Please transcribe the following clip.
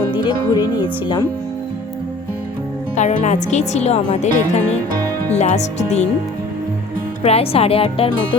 মন্দিরে ঘুরে নিয়েছিলাম, কারণ আজকেই ছিল আমাদের এখানে লাস্ট দিন। প্রায় 8:30টার মতো।